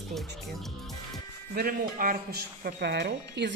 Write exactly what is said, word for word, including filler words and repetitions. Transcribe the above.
Листочки. Беремо аркуш паперу і